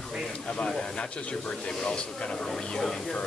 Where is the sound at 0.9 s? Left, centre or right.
Left.